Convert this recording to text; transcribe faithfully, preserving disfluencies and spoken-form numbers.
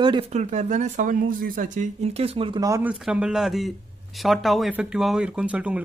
Third F twelve பேர் தானே seven moves use ஆச்சு. இன்கேஸ் உங்களுக்கு நார்மல் ஸ்க்ரம்பிளில் அது ஷார்ட்டாகவும் எஃபெக்டிவாகவும் இருக்கும்னு சொல்லிட்டு உங்களுக்கு.